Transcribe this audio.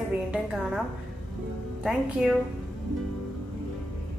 വീണ്ടും കാണാം. Thank you.